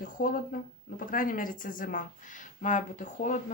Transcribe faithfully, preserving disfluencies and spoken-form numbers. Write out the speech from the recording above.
Холодно. Ну, по крайней мере, це зима. Має бути холодно.